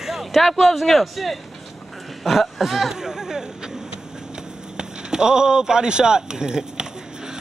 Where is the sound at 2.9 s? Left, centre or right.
Centre.